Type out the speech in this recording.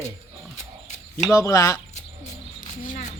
กินบ่บักละ หิวน้ำ